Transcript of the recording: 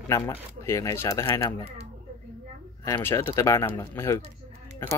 Năm á, thì này xài tới 2 năm rồi, hai mà xài ít tới 3 năm rồi mới hư. Nó khó.